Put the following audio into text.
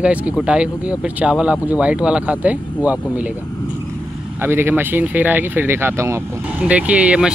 इसकी कुटाई होगी और फिर चावल आपको जो वाइट वाला खाते हैं वो आपको मिलेगा। अभी देखिए मशीन फिर आएगी, फिर दिखाता हूँ आपको। देखिए ये।